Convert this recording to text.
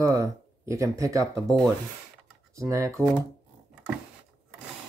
You can pick up the board. Isn't that cool?